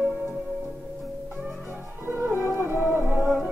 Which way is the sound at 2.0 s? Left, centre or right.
Right.